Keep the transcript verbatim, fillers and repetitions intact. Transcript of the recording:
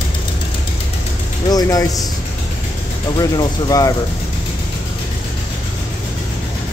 Really nice original Survivor.